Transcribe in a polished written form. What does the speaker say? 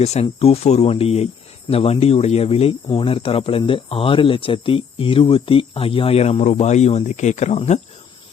241 DI. இந்த வண்டியுடைய விலை ஓனர் தரப்புலேருந்து 6,25,000 ரூபாய் வந்து கேட்குறாங்க.